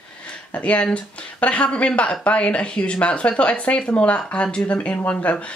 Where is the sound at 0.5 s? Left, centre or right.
Left.